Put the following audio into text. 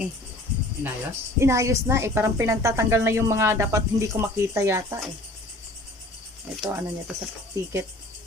Inayos? Inayos na eh. Parang pinantatanggal na yung mga dapat hindi ko makita yata eh. Ito, ano niya to sa ticket.